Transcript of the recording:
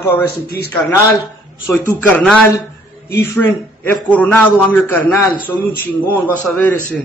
Rest in peace, carnal. Soy tu carnal. Efren F. Coronado, I'm your carnal. Soy un chingón, vas a ver ese.